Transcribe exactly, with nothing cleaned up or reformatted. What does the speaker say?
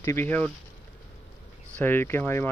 भी है और शरीर की हमारी।